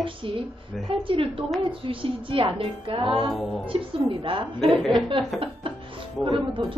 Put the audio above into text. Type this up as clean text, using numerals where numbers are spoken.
혹시 네. 팔찌를 또 해주시지 않을까 싶습니다. 네. 뭐 그러면 더.